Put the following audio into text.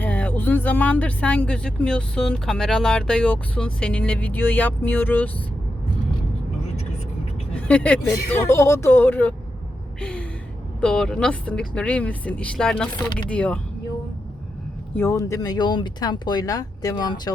Uzun zamandır sen gözükmüyorsun, kameralarda yoksun, seninle video yapmıyoruz. Nur hiç gözükmüyordu ki. Evet, o doğru. Doğru. Nasılsın İlknur, iyi misin? İşler nasıl gidiyor? Yoğun. Yoğun değil mi? Yoğun bir tempoyla devam.